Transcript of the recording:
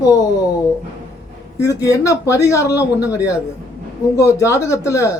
இப்போது இதுக்கு என்ன பரிகாரம்லாம் ஒன்றும் கிடையாது. உங்கள் ஜாதகத்தில்.